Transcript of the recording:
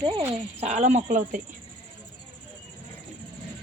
చాలా మొక్కలు అవుతాయి.